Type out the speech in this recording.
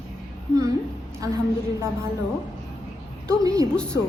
আলহামদুলিল্লাহ ভালো। তুমি বুঝছো?